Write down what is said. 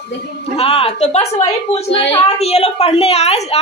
हाँ, तो बस वही पूछना था कि ये लोग पढ़ने आए।